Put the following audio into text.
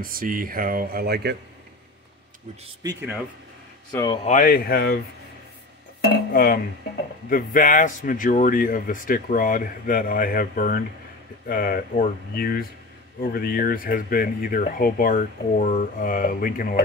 See how I like it. Which, speaking of, so I have the vast majority of the Stickrod that I have burned or used over the years has been either Hobart or Lincoln.